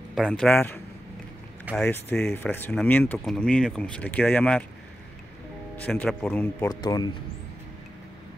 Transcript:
Para entrar a este fraccionamiento, condominio, como se le quiera llamar, se entra por un portón.